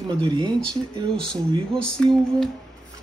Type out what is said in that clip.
Do Oriente, eu sou o Igor Silva.